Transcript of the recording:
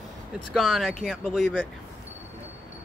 It's gone. I can't believe it.